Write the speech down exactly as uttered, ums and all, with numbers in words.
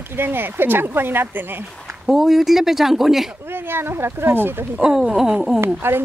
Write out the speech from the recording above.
雪でね、ぺちゃんこになってね。大雪でぺちゃんこに。上にあのほら黒いシート引いてある。うんうんうん。あれ。